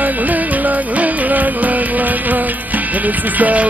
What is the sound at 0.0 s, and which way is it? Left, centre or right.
Music, right.